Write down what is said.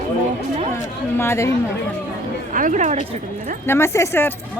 మాధవి మోహన్. ఆమె కూడా అవార్డు వచ్చినట్టుంది కదా. నమస్తే సార్.